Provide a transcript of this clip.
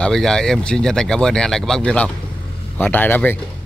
Bây giờ em xin chân thành cảm ơn, hẹn lại các bác video sau. Hoa tài đã về.